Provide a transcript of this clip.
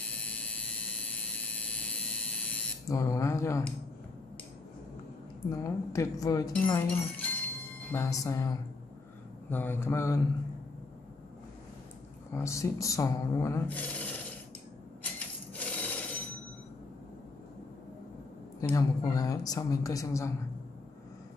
Rồi quá chưa? Nó tuyệt vời thế này mà. 3 sao. Rồi cảm ơn. Quá xịn sò luôn á. Đây là một cô gái sau mình cây xương rồng.